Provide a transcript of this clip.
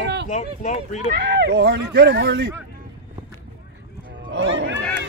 Float, float, read it. Go, Harley. Get him, Harley. Oh.